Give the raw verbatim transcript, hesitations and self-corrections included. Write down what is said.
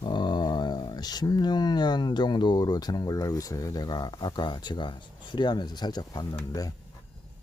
어, 십육 년 정도로 되는 걸로 알고 있어요. 내가 아까 제가 수리하면서 살짝 봤는데.